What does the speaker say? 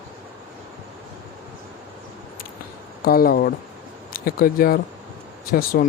Kalavad 1600.